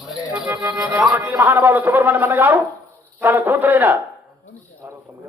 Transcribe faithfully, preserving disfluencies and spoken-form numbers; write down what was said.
కాబట్టి మహానుభావులు సుబ్రహ్మణ్యం గారు తన కూతురైన.